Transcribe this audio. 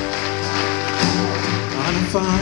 On a